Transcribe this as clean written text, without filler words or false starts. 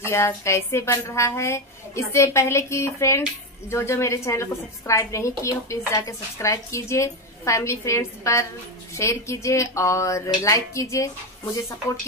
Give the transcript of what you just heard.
भुजिया कैसे बन रहा है। इससे पहले कि फ्रेंड्स जो जो मेरे चैनल को सब्सक्राइब नहीं किए हो प्लीज़ जाके सब्सक्राइब कीजिए, फैमिली फ्रेंड्स पर शेयर कीजिए और लाइक कीजिए, मुझे सपोर्ट।